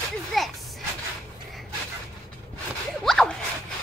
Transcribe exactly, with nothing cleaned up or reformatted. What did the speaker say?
Is this? Whoa!